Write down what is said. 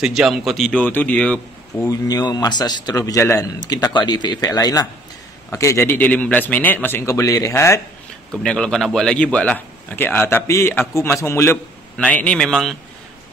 Sejam kau tidur tu dia punya massage terus berjalan. Mungkin takut ada efek-efek lain lah. Okey, jadi dia 15 minit, maksudnya kau boleh rehat. Kemudian kalau kau nak buat lagi, buatlah. Okey, tapi aku masa mula naik ni memang.